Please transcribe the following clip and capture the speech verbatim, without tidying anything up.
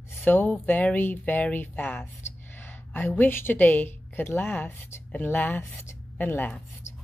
so very, very fast. I wish today could last and last and last.